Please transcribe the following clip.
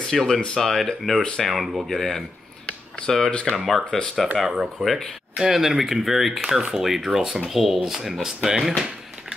Sealed inside, no sound will get in. So I'm just going to mark this stuff out real quick. And then we can very carefully drill some holes in this thing.